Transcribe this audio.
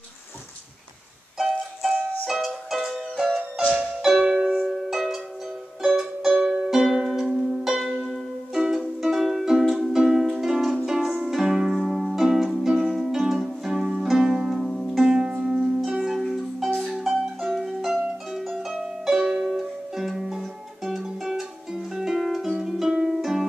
(no speech)